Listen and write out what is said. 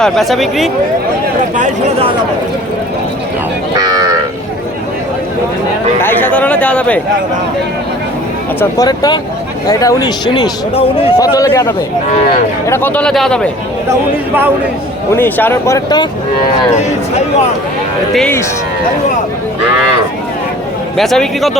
বেচা বিক্রি? 22,000 হলে দেওয়া যাবে। আচ্ছা, পরেরটা এটা 19, 19 কত হলে দেওয়া যাবে? এটা কত হলে দেওয়া যাবে? 19 বা 19। 19। আর পরেরটা 23। বেচা বিক্রি কত?